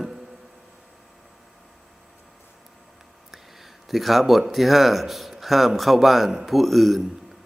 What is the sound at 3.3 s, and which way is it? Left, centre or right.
Speech, centre.